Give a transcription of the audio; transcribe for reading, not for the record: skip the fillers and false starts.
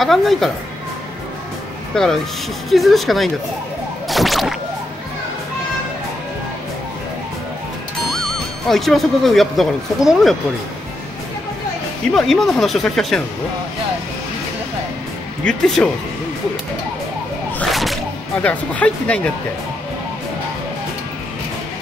上がんないから。だから引きずるしかないんだって。あ、一番そこがやっぱだからそこだろやっぱり。今の話を先からしてんの。じゃあ言ってください。言ってしょ。あ、だからそこ入ってないんだって。